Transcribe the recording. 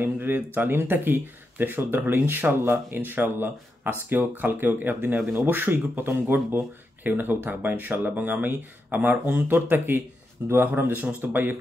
জালিম থাকি দেশ উদ্ধার হলে ইনশাল্লাহ, ইনশাল্লাহ আজকে হোক কালকে হোক একদিন একদিন অবশ্যই ইগুর পতন ঘটবো, কেউ না কেউ থাকবা ইনশাল্লাহ। এবং আমি আমার অন্তর থাকি দোয়া করাম যে সমস্ত ভাই।